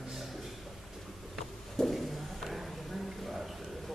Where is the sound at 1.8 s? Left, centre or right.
Centre.